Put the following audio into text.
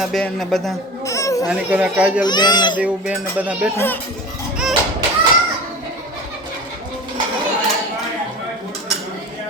બેન ને બધા, આની કરે કાજલ બેન ને દેવું બેન ને બધા બેઠા.